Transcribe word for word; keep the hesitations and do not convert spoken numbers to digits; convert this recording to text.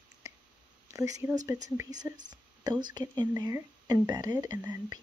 You see those bits and pieces? Those get in there, embedded, and then